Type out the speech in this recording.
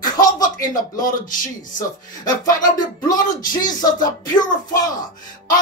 Covered in the blood of Jesus. And Father, the blood of Jesus that purifies.